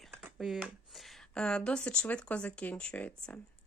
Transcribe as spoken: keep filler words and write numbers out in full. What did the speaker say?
Ой, досить швидко закінчується.